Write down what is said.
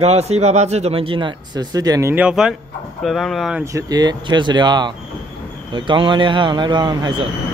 个4188次准备进来，14:06，对方7176号，刚刚的海来乱拍摄。